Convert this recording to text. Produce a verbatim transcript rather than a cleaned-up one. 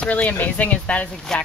Really amazing is that is exactly.